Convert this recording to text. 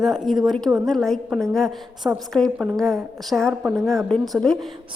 இது வரைக்கும் வந்து லைக் பண்ணுங்கள், சப்ஸ்கிரைப் பண்ணுங்கள், ஷேர் பண்ணுங்கள் அப்படின்னு சொல்லி.